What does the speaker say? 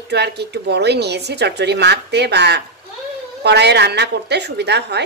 একটু আর কি একটু বড়ই নিয়েছি, চচ্চড়ি মাখতে বা কড়াইয়ে রান্না করতে সুবিধা হয়।